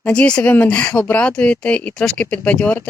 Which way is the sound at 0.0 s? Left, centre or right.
Centre.